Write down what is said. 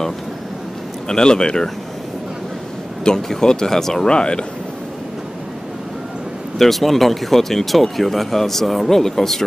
An elevator. Don Quijote has a ride. There's one Don Quijote in Tokyo that has a roller coaster.